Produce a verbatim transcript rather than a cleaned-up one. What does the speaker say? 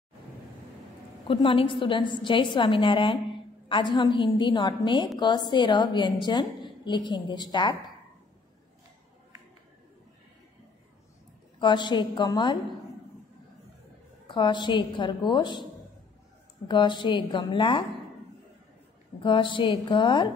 Good morning students, जय स्वामीनारायण। आज हम हिंदी नोट में क से र व्यंजन लिखेंगे। स्टार्ट। क से कमल, ख से खरगोश, ग से गमला, घ से घर।